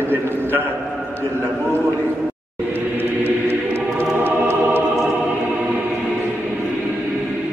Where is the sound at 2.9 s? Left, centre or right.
Right.